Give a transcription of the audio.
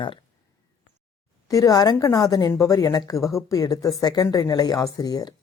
திரு அரங்கநாதன் என்பவர் எனக்கு வகுப்பு எடுத்த செகண்டரி நிலை ஆசிரியர்.